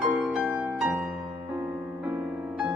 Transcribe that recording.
(no speech)